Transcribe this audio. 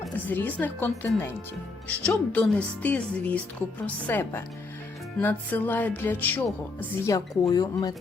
З різних континентів, щоб донести звістку про себе. Надсилають для чого, з якою метою?